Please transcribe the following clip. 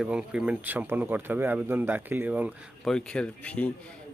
এবং পেমেন্ট সম্পন্ন করতে হবে। আবেদন দাখিল এবং পরীক্ষার ফি।